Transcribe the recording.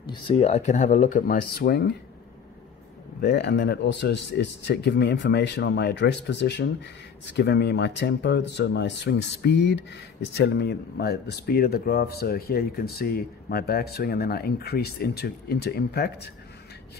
You see, I can have a look at my swing there, and then it also is giving me information on my address position. It's giving me my tempo, so my swing speed. It's telling me the speed of the graph. So here you can see my backswing, and then I increased into impact.